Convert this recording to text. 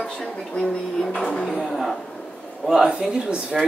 Between the Indian. Yeah. Well, I think it was very